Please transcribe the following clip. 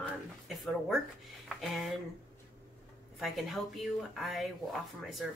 If it'll work, and if I can help you, I will offer my service.